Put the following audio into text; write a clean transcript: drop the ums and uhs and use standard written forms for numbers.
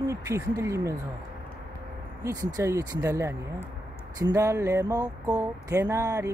잎이 흔들리면서 이게 진짜 이게 진달래 아니에요? 진달래 먹고 개나리.